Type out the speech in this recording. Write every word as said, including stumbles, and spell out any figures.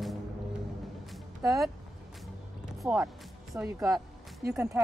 Third, fourth. So you got, you can.